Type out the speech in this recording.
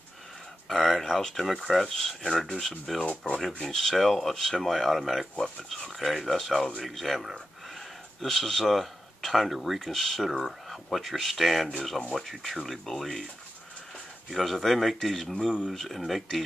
All right, House Democrats introduce a bill prohibiting sale of semi-automatic weapons. Okay, that's out of the Examiner. This is a time to reconsider what your stand is on what you truly believe. Because if they make these moves and make these